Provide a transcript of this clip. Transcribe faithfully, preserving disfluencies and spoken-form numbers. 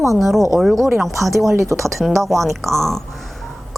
만으로 얼굴이랑 바디 관리도 다 된다고 하니까.